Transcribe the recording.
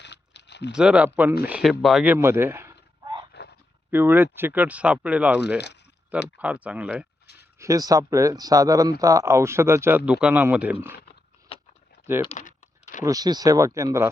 जर आपण हे बागेमध्ये पिवळे चिकट सापळे लावले तर फार चांगलं आहे. हे सापळे साधारणतः औषधाच्या दुकानामध्ये, जे कृषी सेवा केंद्र.